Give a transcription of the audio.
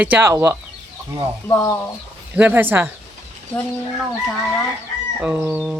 เจ้าบ่ บ่ เฮือนไผซะ เพิ่นน้องสาวเรา โอ้